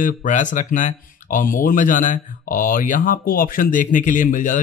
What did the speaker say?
Press रखना है और मोर में जाना है और यहाँ आपको ऑप्शन देखने के लिए मिल जाता है।